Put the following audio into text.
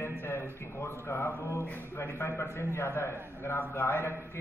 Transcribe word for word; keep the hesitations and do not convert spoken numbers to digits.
है उसकी कॉस्ट का वो पच्चीस परसेंट ज़्यादा है। अगर आप गाय रख के।